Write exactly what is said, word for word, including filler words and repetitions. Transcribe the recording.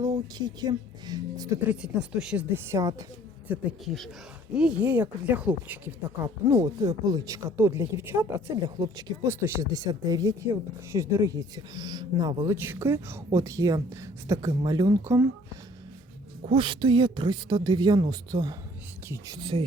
Hello Kitty сто тридцять на сто шістдесят. Це такі ж. І є як для хлопчиків така, ну от е, поличка, то для дівчат, а це для хлопчиків по сто шістдесят дев'ять, є от щось дорогі ці наволочки. От є з таким малюнком. Коштує триста дев'яносто стіч цей.